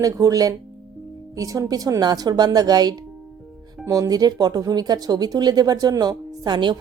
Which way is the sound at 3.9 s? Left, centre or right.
Right.